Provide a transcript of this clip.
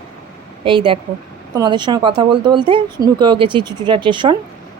এই দেখো, তোমাদের সঙ্গে কথা বলতে বলতে ঢুকেও গেছি চুঁচুড়া স্টেশন।